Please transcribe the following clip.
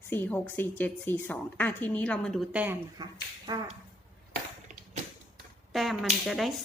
4 6 4 7 4 2อ่ะทีนี้เรามาดูแต้มนะคะถ้า แต้มมันจะได้